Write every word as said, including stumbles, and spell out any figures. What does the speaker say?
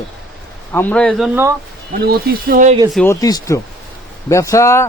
আমরা এজন্য মানে অতিষ্ঠ হয়ে গেছি, অতিষ্ঠ। ব্যবসা।